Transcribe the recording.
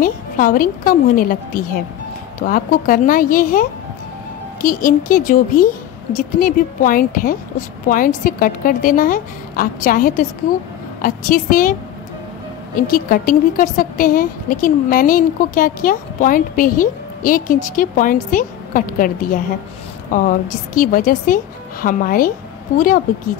में फ्लावरिंग कम होने लगती है। तो आपको करना ये है कि इनके जो भी जितने भी पॉइंट हैं उस पॉइंट से कट कर देना है। आप चाहें तो इसको अच्छे से इनकी कटिंग भी कर सकते हैं, लेकिन मैंने इनको क्या किया, पॉइंट पे ही 1 इंच के पॉइंट से कट कर दिया है, और जिसकी वजह से हमारे पूरा बगीचा।